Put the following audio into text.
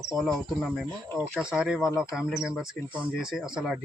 Follow అవుతున్నాం మేము. ఒక్కసారి వాళ్ళ ఫ్యామిలీ మెంబర్స్కి ఇన్ఫార్మ్ చేసి అసలు ఆ